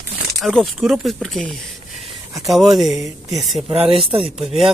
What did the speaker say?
Algo oscuro pues porque acabo de sembrar esta y pues vean.